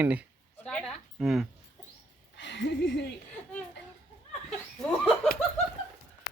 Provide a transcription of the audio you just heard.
ఉమ్.